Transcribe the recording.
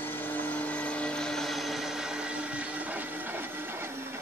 (no speech)